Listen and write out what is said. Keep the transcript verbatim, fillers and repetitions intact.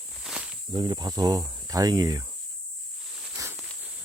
능이를 봐서 다행이에요.